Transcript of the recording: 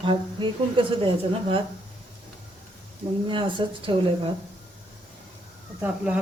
भात फेकून कसं द्यायचं ना भात, मग मी असंच ठेवलं आहे भात. आता आपला हा.